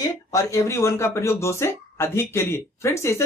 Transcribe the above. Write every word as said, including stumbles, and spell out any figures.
और every one का प्रयोग दो से अधिक के लिए। फ्रेंड्स, ऐसे।